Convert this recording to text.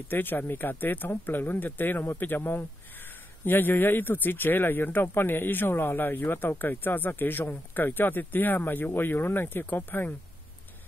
Tế trả mi cả tế thống bờ luôn tế nó mới bây giờ mong nhà giờ ít tu chỉ chế là dùng trong bao nhiêu ít số là giờ tàu cởi cho ra cái dùng cởi cho thì tí mà giờ ở lúc này thì có phăng.